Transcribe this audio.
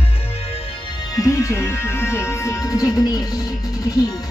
DJ Jignesh Bhil.